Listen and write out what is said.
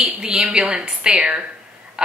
The ambulance there.